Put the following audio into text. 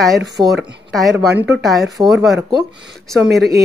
Tier 4, tier 1 to tier 4 వరకు. So మీరు ఏ